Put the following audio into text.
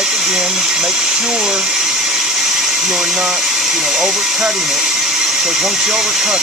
Again, make sure you're not, overcutting it, because once you overcut